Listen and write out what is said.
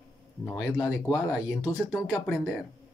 No es la adecuada y entonces tengo que aprender.